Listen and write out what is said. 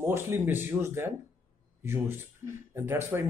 Mostly misused than used. And that's why.